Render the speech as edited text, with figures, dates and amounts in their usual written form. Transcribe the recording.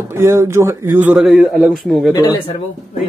ये जो यूज हो रहा है ये अलग उसमें हो गया थोड़ा। सर वो।